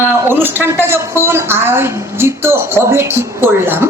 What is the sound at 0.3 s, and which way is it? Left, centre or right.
A woman's voice, right.